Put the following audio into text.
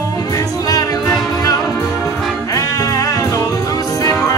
Miss Lottie Lenya and old Lucy.